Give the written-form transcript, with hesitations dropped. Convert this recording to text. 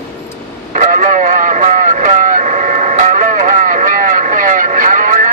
Aloha, Mud. Aloha, Mud.